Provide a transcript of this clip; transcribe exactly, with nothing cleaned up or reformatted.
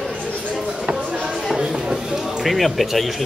Premium bitter usually.